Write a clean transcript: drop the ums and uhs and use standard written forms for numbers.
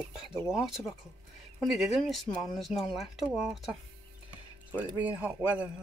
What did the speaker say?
The water bottle. Only did them this morning, there's none left of water. So with it being hot weather,